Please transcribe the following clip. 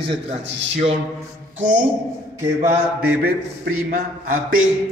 De transición Q que va de B' a B.